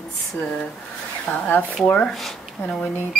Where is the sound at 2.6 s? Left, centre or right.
Left.